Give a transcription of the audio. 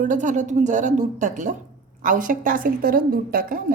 कोरडं झालं तुम्ही जरा दूध टाकलं, आवश्यकता असेल तरच दूध टाका.